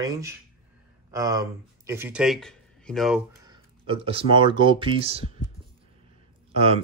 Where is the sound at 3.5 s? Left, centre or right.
Centre.